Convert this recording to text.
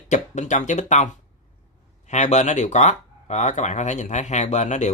Chụp bên trong trái bít tông, hai bên nó đều có. Đó, các bạn có thể nhìn thấy hai bên nó đều.